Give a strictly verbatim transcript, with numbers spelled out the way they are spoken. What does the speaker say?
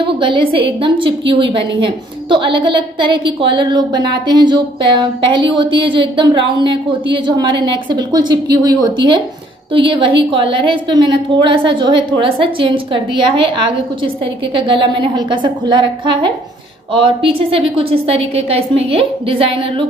वो गले से एकदम चिपकी हुई बनी है। तो अलग अलग तरह की कॉलर लोग बनाते हैं। जो पहली होती है जो एकदम राउंड नेक होती है, जो हमारे नेक से बिल्कुल चिपकी हुई होती है, तो ये वही कॉलर है। इस पर मैंने थोड़ा सा जो है थोड़ा सा चेंज कर दिया है। आगे कुछ इस तरीके का गला मैंने हल्का सा खुला रखा है और पीछे से भी कुछ इस तरीके का इसमें ये डिजाइनर लुक।